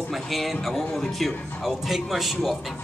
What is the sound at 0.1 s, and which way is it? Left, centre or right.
Speech, centre.